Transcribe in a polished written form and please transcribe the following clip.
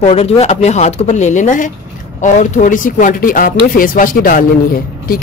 Powder जो है अपने हाथ के ऊपर ले लेना है और थोड़ी सी क्वांटिटी आपने फेस वॉश की डाल लेनी है, ठीक।